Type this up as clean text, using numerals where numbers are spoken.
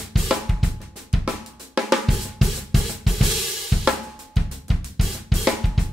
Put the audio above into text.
(no speech)